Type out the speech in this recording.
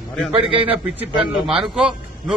ఇప్పటికైనా పిచ్చి పనులు మానుకో. నువ్వు.